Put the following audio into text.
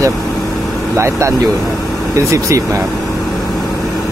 จะ หลายตันอยู่นะเป็น10นะครับ